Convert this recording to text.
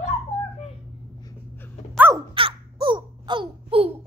Oh, ah, ooh, oh, ooh.